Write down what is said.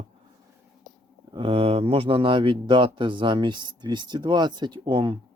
Можна навіть дати замість 220 Ом.